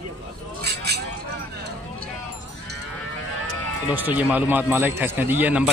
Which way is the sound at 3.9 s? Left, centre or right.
Centre.